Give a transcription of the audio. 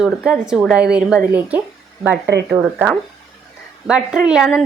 കൊടുക്കുക. അത് ചൂടായി വരുമ്പോൾ അതിലേക്ക് ബട്ടർ ഇട്ട് കൊടുക്കാം. ബട്ടർ ഇല്ലാന്നുണ്ടെങ്കിൽ.